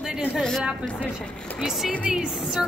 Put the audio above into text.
It into that position. You see these circles?